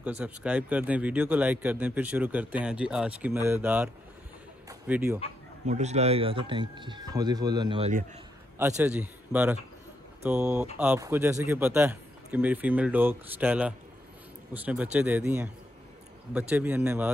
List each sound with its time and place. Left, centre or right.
0.2 s a man's voice: centre
5.7 s speech: right
8.5 s a man's voice: centre